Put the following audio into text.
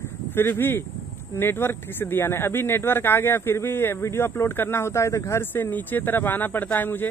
फिर भी नेटवर्क ठीक से दिया नहीं। अभी नेटवर्क आ गया, फिर भी वीडियो अपलोड करना होता है तो घर से नीचे तरफ आना पड़ता है मुझे।